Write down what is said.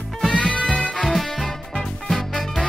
(no speech)